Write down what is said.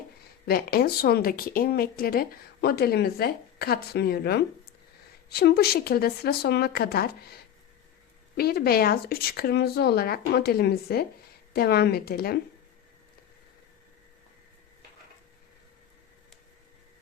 Ve en sondaki ilmekleri modelimize katmıyorum. Şimdi bu şekilde sıra sonuna kadar bir beyaz, 3 kırmızı olarak modelimizi devam edelim.